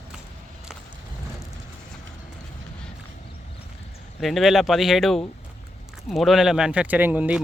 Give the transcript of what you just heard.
2017 మూడో నెల మ్యానుఫ్యాక్చరింగ్ ఉంది.